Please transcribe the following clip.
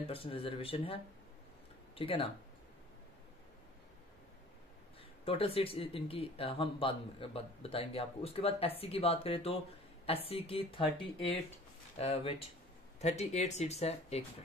Reservation है, ठीक है ना। टोटल सीट्स इनकी हम बाद में बताएंगे आपको। उसके बाद एससी की बात करें तो एससी की 38 सीट्स है, एक मिनट।